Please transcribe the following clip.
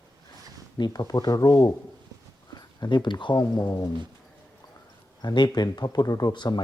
นี่พระพุทธรูป อันนี้เป๋นฆ้องโมง อันนี้เป๋นพระพุทธรูปสมั